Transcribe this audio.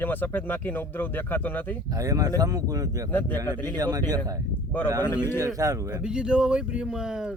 જેમાં સફેદ માખીનો ઉપદ્રવ દેખાતો નથી. હા, એમાં સમુક નથી દેખાતી અને નથી દેખાતી, લીલી પોપટીને. બીજામાં દેખાય. બરોબર. આનું રિઝલ્ટ સારું એમ. બીજી દવા વાપરી એમાં.